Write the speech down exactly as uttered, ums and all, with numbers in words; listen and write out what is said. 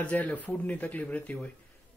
જાય એટલે ફૂડની તકલીફ રહેતી હોય.